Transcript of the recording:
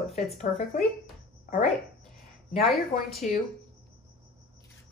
It fits perfectly. All right, now you're going to